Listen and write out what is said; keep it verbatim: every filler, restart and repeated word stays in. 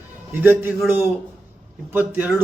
ಇದೇ ತಿಂಗಳು ಇಪ್ಪತ್ತೆರಡು.